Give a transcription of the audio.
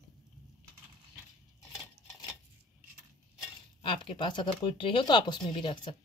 आपके पास अगर कोई ट्रे हो तो आप उसमें भी रख सकते।